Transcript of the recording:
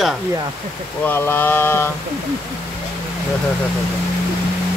Iya. Walah.